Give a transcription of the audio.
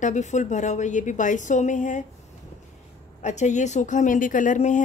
भी फुल भरा हुआ है, ये भी 2200 में है। अच्छा, ये सूखा मेहंदी कलर में है।